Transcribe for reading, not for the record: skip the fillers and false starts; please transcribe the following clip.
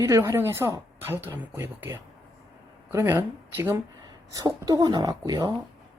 를 활용해서 가속도를 한번 구해볼게요. 그러면 지금 속도가 나왔고요.